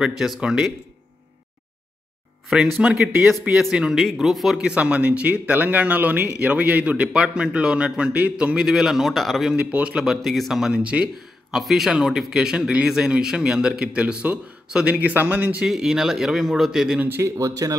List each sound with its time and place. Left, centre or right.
0.0 s speech: centre
2.8 s speech: centre
3.1 s speech: right
3.4 s speech: centre
4.6 s speech: centre
7.1 s speech: centre
9.6 s speech: right
9.9 s speech: centre
10.8 s speech: right
11.5 s speech: centre
15.0 s speech: right
15.6 s speech: centre
17.2 s speech: right